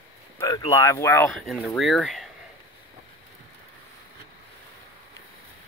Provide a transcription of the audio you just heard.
Boat live well in the rear.